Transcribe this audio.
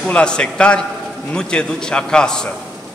La sectari, nu te duci acasă.